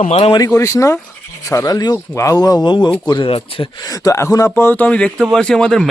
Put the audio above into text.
মারামারি করিস না, সারালিও wow wow wow wow করে যাচ্ছে। তো এখন আপাতত আমি দেখতে পাচ্ছি আমাদের।